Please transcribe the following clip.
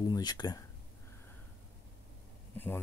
Луночка. Вон.